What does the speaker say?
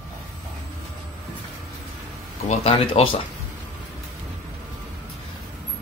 Kuvataan nyt osa.